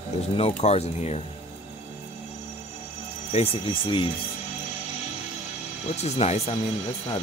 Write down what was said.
There's no cards in here. Basically sleeves, which is nice. I mean, that's not